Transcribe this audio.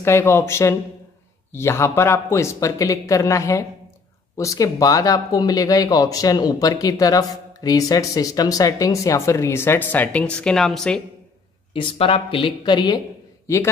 का एक ऑप्शन, यहाँ पर आपको इस पर क्लिक करना है। उसके बाद आपको मिलेगा एक ऑप्शन ऊपर की तरफ reset system settings या फिर रीसेट सेटिंग्स के नाम से, इस पर आप क्लिक करिए। ये।